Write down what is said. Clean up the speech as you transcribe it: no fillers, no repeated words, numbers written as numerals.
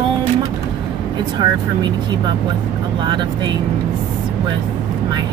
Home. It's hard for me to keep up with a lot of things with my